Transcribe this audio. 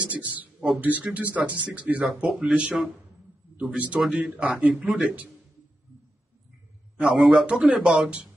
Of descriptive statistics is that population to be studied are included. Now, when we are talking about